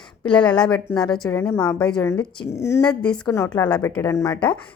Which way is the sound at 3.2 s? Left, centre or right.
Centre.